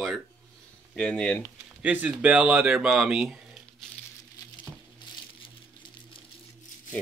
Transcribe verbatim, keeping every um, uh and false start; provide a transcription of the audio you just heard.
And then this is Bella, their mommy.